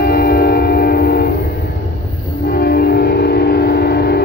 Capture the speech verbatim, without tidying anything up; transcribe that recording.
(no speech)